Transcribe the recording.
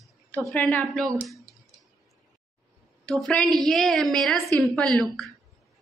तो फ्रेंड ये है मेरा सिंपल लुक।